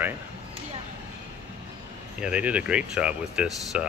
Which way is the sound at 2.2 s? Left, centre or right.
Centre.